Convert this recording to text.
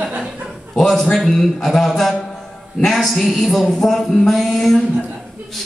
Was written about that nasty, evil, rotten man.